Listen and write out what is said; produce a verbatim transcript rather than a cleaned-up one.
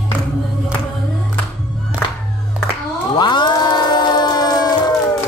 Wow!